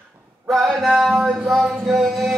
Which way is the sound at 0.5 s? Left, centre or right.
Centre.